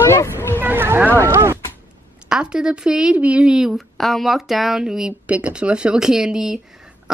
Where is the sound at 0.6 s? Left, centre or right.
Right.